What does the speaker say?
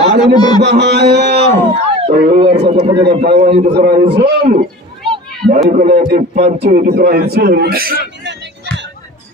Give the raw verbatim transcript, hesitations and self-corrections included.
Kali ini berbahaya. Keluar saja penjaga gawang itu Zul. Baik oleh dipancu itu Zul.